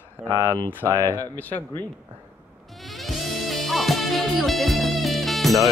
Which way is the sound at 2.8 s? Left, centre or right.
Centre.